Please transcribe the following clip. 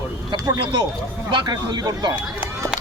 చప్పట్లతో శుభాకాంక్షలు కొడతాం.